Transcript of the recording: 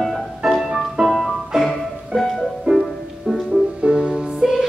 See.